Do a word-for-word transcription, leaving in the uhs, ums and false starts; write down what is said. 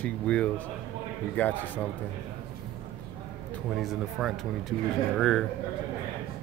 Cheap wheels, we got you something. twenties in the front, twenty-twos in the rear.